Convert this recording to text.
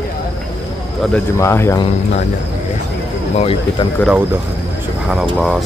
Itu ada jemaah yang nanya ya, mau ikutan ke Raudhah. Subhanallah.